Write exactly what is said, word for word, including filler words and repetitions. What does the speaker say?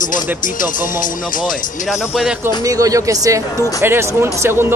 Voz de pito como un oboe. Mira, no puedes conmigo, yo que sé, tú eres un segundo.